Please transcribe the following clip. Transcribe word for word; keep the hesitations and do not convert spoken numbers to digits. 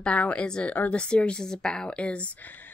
About is it, or the series is about, is